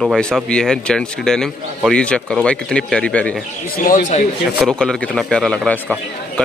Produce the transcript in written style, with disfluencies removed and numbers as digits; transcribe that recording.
तो भाई साहब ये है जेंट्स की डेनिम, और ये चेक करो भाई कितनी प्यारी प्यारी है। Small size. Check करो कलर कितना प्यारा लग रहा है इसका।